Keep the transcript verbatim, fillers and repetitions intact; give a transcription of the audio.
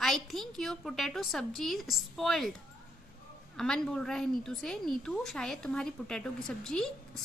I think your potato sabzi is spoiled. अमन बोल रहा है नीतू से, नीतू शायद तुम्हारी पोटैटो की सब्जी।